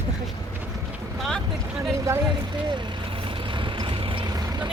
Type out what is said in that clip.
நீ தலையடித்து.